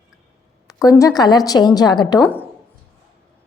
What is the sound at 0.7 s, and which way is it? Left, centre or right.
A woman's voice, centre.